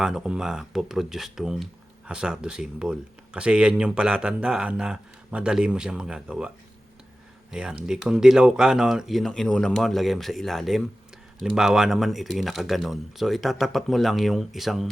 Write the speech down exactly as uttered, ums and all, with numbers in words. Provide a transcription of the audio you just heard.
Paano ko mapoproduce tong hazardous symbol. Kasi yan yung palatandaan na madali mo siyang magagawa. Ayan, di, kung dilaw ka, no, yun ang inuna mo, lagay mo sa ilalim. Halimbawa naman, ito yung nakaganon. So, itatapat mo lang yung isang